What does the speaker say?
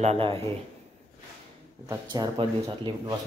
आलं आहे. आता 4-5 दिवसात लिफ्ट.